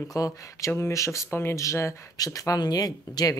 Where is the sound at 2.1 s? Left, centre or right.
Left.